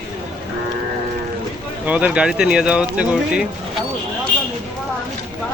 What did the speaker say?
আমাদের গাড়িতে নিয়ে যাওয়া হচ্ছে গরুটি।